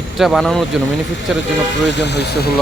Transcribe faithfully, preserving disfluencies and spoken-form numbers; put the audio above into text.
এটা বানানোর জন্য, ম্যানুফ্যাকচারের জন্য প্রয়োজন হয়েছে হলো।